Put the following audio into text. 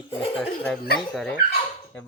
Subscribe નહીં કરે. એ.